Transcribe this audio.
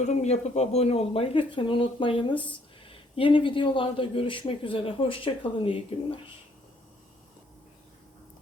Yorum yapıp abone olmayı lütfen unutmayınız. Yeni videolarda görüşmek üzere. Hoşça kalın, iyi günler.